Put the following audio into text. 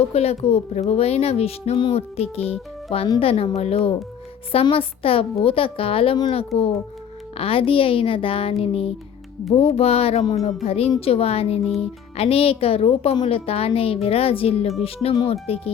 లోకులకు ప్రభువైన విష్ణుమూర్తికి వందనములు. సమస్త భూతకాలమునకు ఆది అయిన దానిని, భూభారమును భరించువానిని, అనేక రూపములు తానై విరాజిల్లు విష్ణుమూర్తికి.